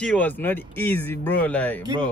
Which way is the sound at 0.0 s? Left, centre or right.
Centre.